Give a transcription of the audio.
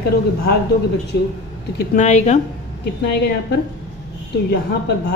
करोगे, भाग दोगे बच्चों तो कितना आएगा, कितना आएगा यहाँ पर, तो यहाँ पर भाग।